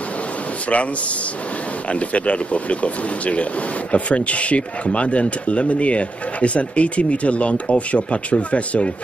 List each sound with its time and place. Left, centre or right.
0.7 s speech: left